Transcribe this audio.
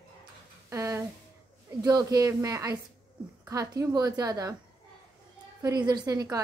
जो कि मैं आइस खाती हूँ बहुत ज़्यादा, फ्रीज़र से निकाल।